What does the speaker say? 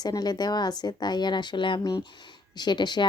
চ্যানেলে দেওয়া আছে, তাই আর আসলে আমি সেটা শেয়ার।